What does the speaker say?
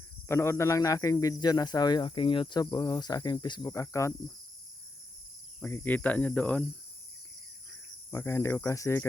Panood na lang na aking video nasa aking YouTube o sa aking Facebook account. Makikita nyo doon. Baka hindi ko kasi.